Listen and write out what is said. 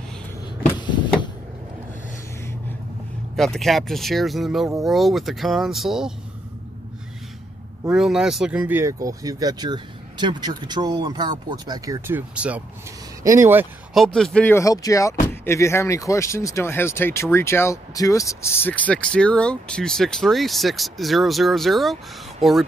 Got the captain's chairs in the middle row with the console. Real nice looking vehicle. You've got your temperature control and power ports back here too. So anyway, hope this video helped you out. If you have any questions, don't hesitate to reach out to us, 660-263-6000, or